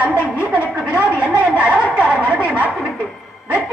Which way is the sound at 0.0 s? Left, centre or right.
Right.